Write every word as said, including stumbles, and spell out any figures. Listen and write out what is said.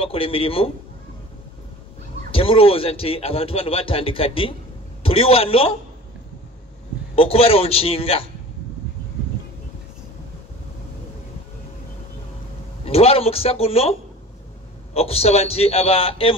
Bakola emirimu, temulowooza nti abantu bano batandika ddi. Tuli wano okubalaunchinga. Ntwala omukisa guno okusaba nti aba.